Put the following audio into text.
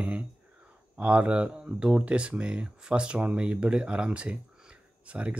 हैं और दौड़ते समय फर्स्ट राउंड में ये बड़े आराम से सारे।